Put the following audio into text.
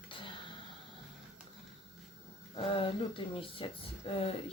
Лютий місяць.